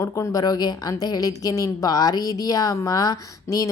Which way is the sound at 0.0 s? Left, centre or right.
Left.